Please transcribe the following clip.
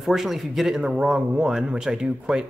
Unfortunately, if you get it in the wrong one, which I do quite